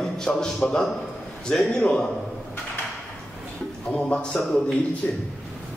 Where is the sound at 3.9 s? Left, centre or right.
Centre.